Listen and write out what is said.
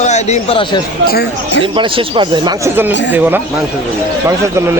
ডিম পাড়া শেষ। ডিম পাড়া শেষ পর্যায়ে। মাংসের জন্য দেবো না? মাংসের জন্য। মাংসের জন্য।